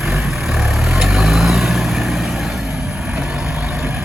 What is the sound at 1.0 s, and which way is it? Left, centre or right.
Vehicle, centre.